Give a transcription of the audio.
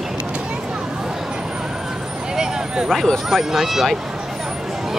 The ride was quite nice, right?